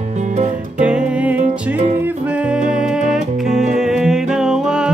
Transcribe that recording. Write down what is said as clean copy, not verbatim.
Quem te vê, quem não